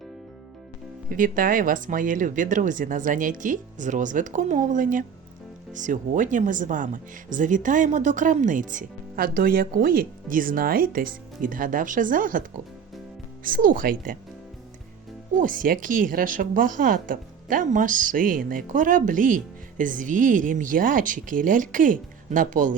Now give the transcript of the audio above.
Вітаю вас, мої любі друзі, на занятті з розвитку мовлення. Сьогодні ми з вами завітаємо до крамниці, а до якої дізнаєтесь, відгадавши загадку. Слухайте. Ось як іграшок багато. Там машини, кораблі, звірі, м'ячики, ляльки. На.